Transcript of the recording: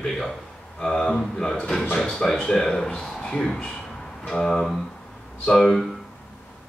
Bigger. You know, to do the main stage there, that was huge. So.